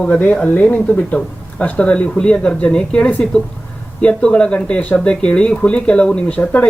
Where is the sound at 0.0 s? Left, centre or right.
Left.